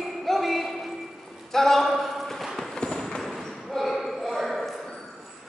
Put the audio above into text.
Moby. Tunnel. Moby, over.